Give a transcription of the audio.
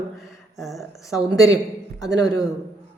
സൗന്ദര്യം അതിനൊരു.